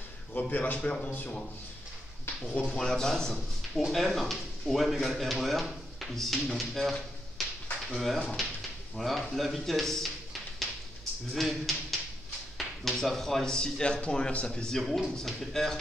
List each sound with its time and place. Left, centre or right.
0.3 s a man's voice: left
0.7 s speech: centre
2.2 s speech: left
2.8 s a man's voice: centre
11.3 s speech: centre